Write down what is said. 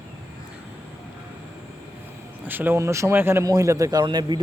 আসলে অন্য সময় এখানে মহিলাদের কারণে ভিডিও।